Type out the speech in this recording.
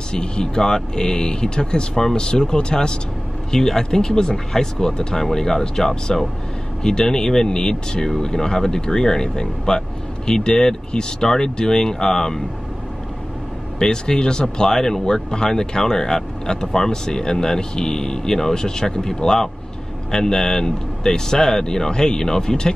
He took his pharmaceutical test. I think he was in high school at the time when he got his job, so he didn't even need to, you know, have a degree or anything. But he started doing, basically he just applied and worked behind the counter at the pharmacy, and then he, you know, was just checking people out. And then they said, you know, hey, you know, if you take